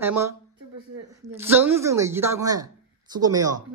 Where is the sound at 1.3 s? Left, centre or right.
Centre.